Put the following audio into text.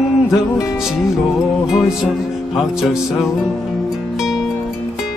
斗，使我開心，拍着手。